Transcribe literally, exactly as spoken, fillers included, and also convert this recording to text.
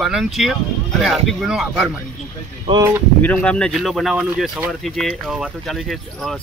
આનંદ છીએ અને હાર્દિકભાઈનો આભાર માનીએ છીએ. વિરમગામને જિલ્લો બનાવવાનું જે સવારથી જે વાતો ચાલી છે.